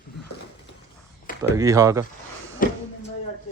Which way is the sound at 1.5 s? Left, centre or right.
Centre.